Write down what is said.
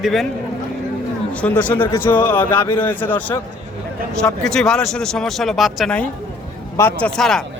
দিবেন। সুন্দর সুন্দর কিছু গাভী রয়েছে দর্শক, সব কিছুই ভালো, শুধু সমস্যা হলো বাচ্চা নাই, বাচ্চা ছাড়া।